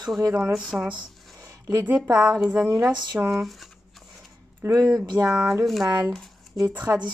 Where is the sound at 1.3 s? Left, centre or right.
Right.